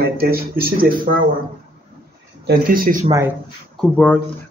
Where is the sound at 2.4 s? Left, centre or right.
Right.